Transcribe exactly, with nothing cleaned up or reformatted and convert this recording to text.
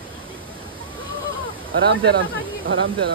आराम से आराम से आराम से आराम।